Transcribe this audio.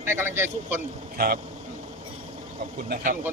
ให้กำลังใจทุกคน ครับ ขอบคุณนะครับ ให้ลุงพล